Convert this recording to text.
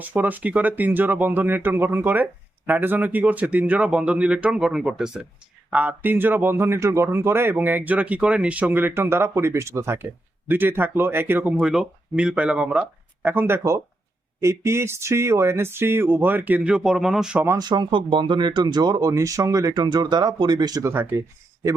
Phosphorus কি করে? তিন জোড়া বন্ধন ইলেকট্রন গঠন করে। নাইট্রোজেনও কি করছে? তিন জোড়া বন্ধন ইলেকট্রন গঠন করতেছে। আর তিন জোড়া বন্ধন ইলেকট্রন গঠন করে এবং এক জোড়া কি করে? নিঃসঙ্গ ইলেকট্রন দ্বারা পরিবেষ্টিত থাকে। দুইটাই থাকলো, একই রকম হইলো, মিল পাইলাম আমরা। এখন দেখো, এই PH3 ও NH3 উভয়ের কেন্দ্রীয় পরমাণু সমান সংখ্যক বন্ধন ইলেকট্রন জোড় ও নিঃসঙ্গ ইলেকট্রন জোড় দ্বারা পরিবেষ্টিত থাকে। এবং